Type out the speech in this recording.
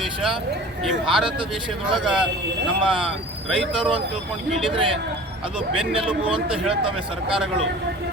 ದೇಶ. ಈ ಭಾರತ ದೇಶದೊಳಗೆ ನಮ್ಮ ರೈತರು ಅಂತ ತಿಳ್ಕೊಂಡು ಕೇಳಿದರೆ ಅದು ಬೆನ್ನೆಲುಬು ಅಂತ ಹೇಳ್ತವೆ ಸರ್ಕಾರಗಳು.